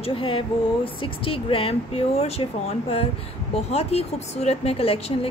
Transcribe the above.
जो है वो 60 gram pure chiffon पर बहुत ही खूबसूरत मैं कलेक्शन।